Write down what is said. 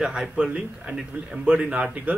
A hyperlink and it will embed in article.